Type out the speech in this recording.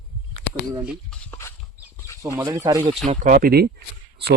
ఇక్కడ చూడండి. సో మొదటిసారిగా వచ్చిన క్రాప్ ఇది. సో.